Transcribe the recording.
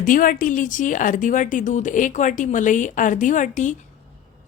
अर्धी वाटी लिची, अर्धी वाटी दूध, एक वाटी मलई, अर्धी वाटी.